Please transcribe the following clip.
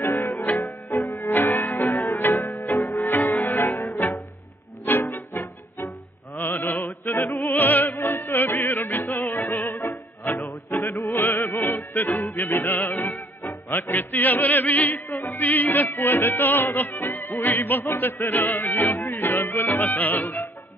Anoche de nuevo te vieron mis ojos, anoche de nuevo te tuve a mi lado. ¿Pa' qué te habré visto si después de todo fuimos dos extraños mirando el pasado?